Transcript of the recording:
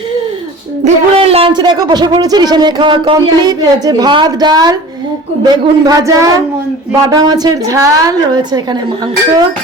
দুপুরের লাঞ্চ দেখো বসে পড়েছি, রিশানের খাওয়া কমপ্লিট। রয়েছে ভাত, ডাল, বেগুন ভাজা, বাটা মাছের ঝাল, রয়েছে এখানে মাংস।